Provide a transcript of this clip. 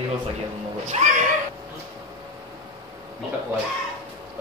He looks like he has a mullet. Like.